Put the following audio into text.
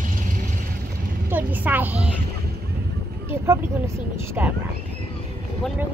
Don't be sat here. You're probably going to see me just going round. You're wondering.